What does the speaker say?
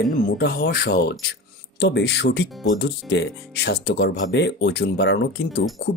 মোটা হওয়া সহজ, তবে সঠিক পদ্ধতিতে স্বাস্থ্যকরভাবে ওজন বাড়ানো কিন্তু খুব।